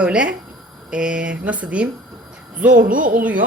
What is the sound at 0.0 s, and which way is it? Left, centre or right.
A woman's voice, centre.